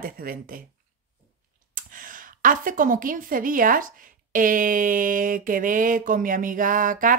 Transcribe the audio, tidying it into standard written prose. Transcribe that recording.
Antecedente. Hace como 15 días quedé con mi amiga Carla.